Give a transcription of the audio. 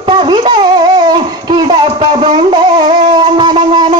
അവിടെ കിടപ്പതുണ്ട്. അങ്ങനെ.